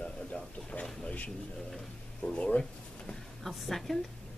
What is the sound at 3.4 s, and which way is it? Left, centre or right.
Speech, centre.